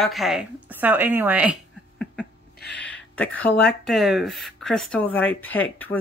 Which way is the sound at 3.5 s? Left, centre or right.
Left.